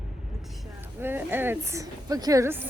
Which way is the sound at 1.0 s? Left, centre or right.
Centre.